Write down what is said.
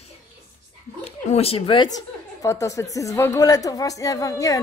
Musi być. Po to w ogóle to właśnie, ja wam nie wiem,